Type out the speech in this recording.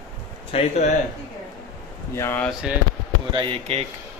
सही तो है। यहाँ से पूरा ये केक।